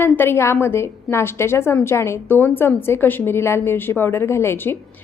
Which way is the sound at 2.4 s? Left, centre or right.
Left.